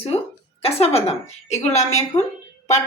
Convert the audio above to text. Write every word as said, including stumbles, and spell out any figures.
কিছু কাঁচা বাদাম, এগুলো আমি এখন।